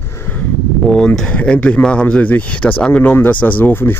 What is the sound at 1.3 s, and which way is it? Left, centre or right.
Speech, centre.